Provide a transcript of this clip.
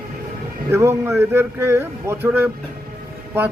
এবং এদেরকে বছরে 5।